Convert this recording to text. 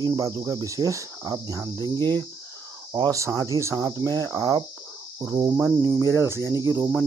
इन बातों का विशेष आप ध्यान देंगे। और साथ ही साथ में आप रोमन न्यूमेरल्स यानी कि रोमन